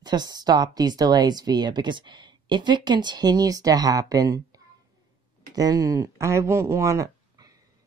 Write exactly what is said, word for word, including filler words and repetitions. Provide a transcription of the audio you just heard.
To stop these delays via, because if it continues to happen, then I won't want to.